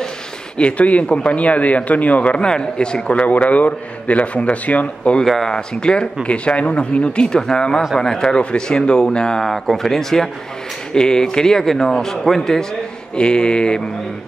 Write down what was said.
Y estoy en compañía de Antonio Bernal, es el colaborador de la Fundación Olga Sinclair, que ya en unos minutitos nada más van a estar ofreciendo una conferencia. Quería que nos cuentes.